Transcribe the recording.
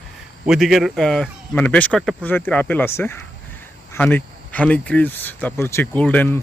ওইদিকের মানে বেশ কয়েকটা প্রজাতির আপেল আছে, হানি ক্রিস্প, তারপর হচ্ছে গোল্ডেন।